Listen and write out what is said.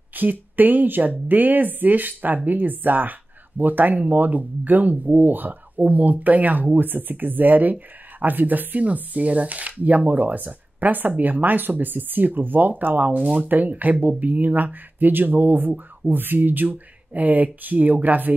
Que tende a desestabilizar, botar em modo gangorra ou montanha-russa, se quiserem, a vida financeira e amorosa. Para saber mais sobre esse ciclo, volta lá ontem, rebobina, vê de novo o vídeo que eu gravei.